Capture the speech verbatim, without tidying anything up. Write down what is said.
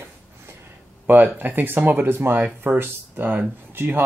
But I think some of it is my first uh, G-Hawk.